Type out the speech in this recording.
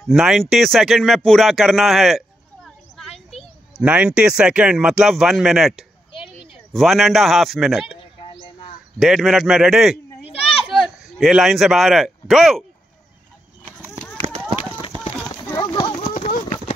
90 second में पूरा करना है। 90 सेकंड मतलब 1 minute, 1.5 minute, 1.5 minute में। रेडी? ये लाइन से बाहर है। गो।